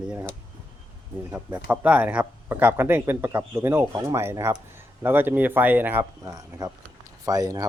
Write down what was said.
นี้นะครับ นี่นะครับแบบพับได้นะครับ ประกับคันเร่งเป็นประกับโดมิโนของใหม่นะครับ แล้วก็จะมีไฟนะครับนะครับ ไฟนะครับ